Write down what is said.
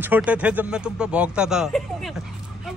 छोटे थे जब मैं तुम पे भौंकता था।